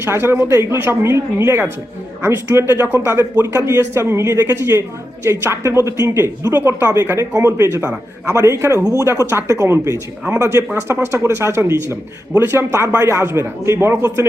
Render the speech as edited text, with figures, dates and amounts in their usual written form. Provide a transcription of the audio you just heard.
সাজেশনের মধ্যে এইগুলো সব মিলে গেছে। আমি স্টুডেন্টদের যখন তাদের পরীক্ষা দিয়ে এসেছি, আমি মিলিয়ে দেখেছি যে এই চারটের মধ্যে তিনটে, দুটো করতে হবে, এখানে কমন পেয়েছে তারা। আবার এইখানে হুবহু দেখো চারটে কমন পেয়েছে। আমরা যে পাঁচটা পাঁচটা করে সাজেশন দিয়েছিলাম, বলেছিলাম তার বাইরে আসবে না। এই বড় কোশ্চেনে।